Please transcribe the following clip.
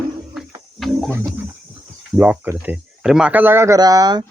Block करते. अरे माका जागा करा.